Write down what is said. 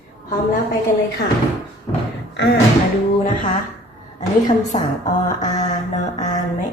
พร้อมแล้วไปกันเลยค่ะ มาดูนะคะ อันนี้คำสั่งอ อานออานไม้